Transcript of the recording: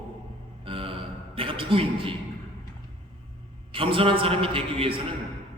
내가 누구인지, 겸손한 사람이 되기 위해서는.